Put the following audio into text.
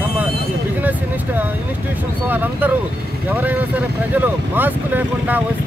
Business institutions వారందరూ ఎవరైనా సరే ప్రజలు మాస్క్ లేకుండా వస్తే.